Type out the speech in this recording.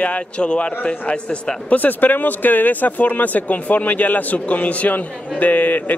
Ha hecho Duarte a este estado. Pues esperemos que de esa forma se conforme ya la subcomisión de